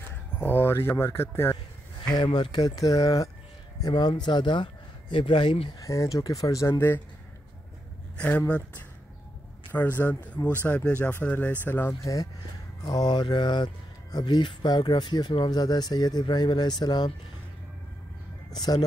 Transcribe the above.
और यह मरकद पे है। मरकद इमाम ज़ादा इब्राहिम हैं जो कि फ़र्ज़ंद अहमद फ़र्ज़ंद मूसा इब्न जाफ़र अलैहिस्सलाम है। और brief biography of इमाम ज़ादा सैयद इब्राहिम अलैहिस्सलाम, सन।